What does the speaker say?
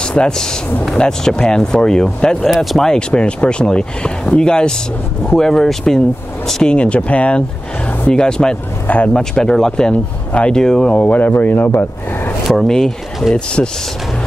That's Japan for you. That's my experience personally. You guys, whoever's been skiing in Japan, you guys might had much better luck than I do or whatever, you know, but for me, it's just